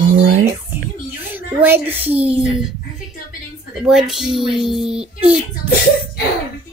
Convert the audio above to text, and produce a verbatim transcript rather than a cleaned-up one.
Right. When he when he eats.